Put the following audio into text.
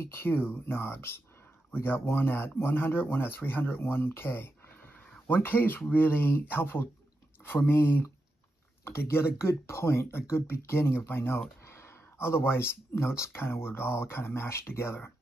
EQ knobs. We got one at 100, one at 300, 1K. 1K is really helpful for me to get a good point, a good beginning of my note. Otherwise, notes kind of would all kind of mash together.